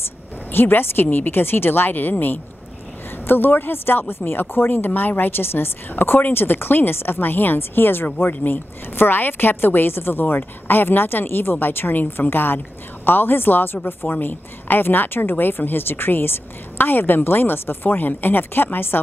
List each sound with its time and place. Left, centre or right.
0.5 s speech: left